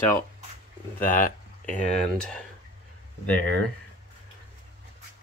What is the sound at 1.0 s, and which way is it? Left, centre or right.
Speech, left.